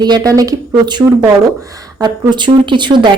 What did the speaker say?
এরিয়াটা নাকি প্রচুর বড় আর প্রচুর কিছু।